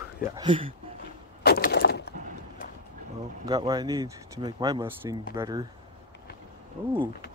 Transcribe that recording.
Yeah. Well, got what I need to make my Mustang better. Ooh.